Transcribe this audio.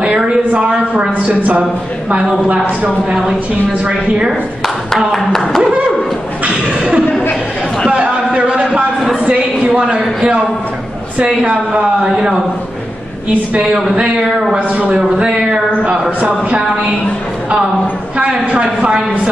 Areas are. For instance, my little Blackstone Valley team is right here. Woohoo! But if there are other parts of the state, if you want to, say have, East Bay over there, Westerly over there, or South County, kind of try to find yourself.